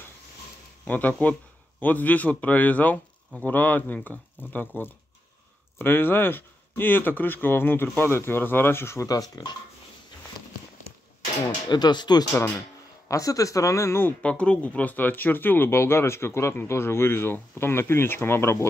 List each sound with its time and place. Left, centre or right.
0.8 s speech: centre
9.0 s speech: left
11.4 s speech: left
13.1 s speech: left
14.2 s speech: centre; by 18.7 s left